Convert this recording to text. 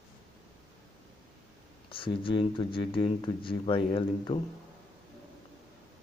CG into GD into G by L into.